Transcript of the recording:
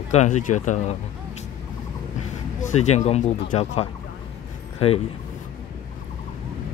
个人是觉得事件公布比较快，可以。